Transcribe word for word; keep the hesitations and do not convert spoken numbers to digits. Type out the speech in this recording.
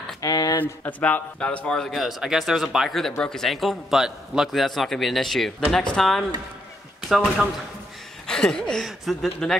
And that's about, about as far as it goes. I guess there was a biker that broke his ankle, but luckily that's not gonna be an issue. The next time someone comes, so the, the next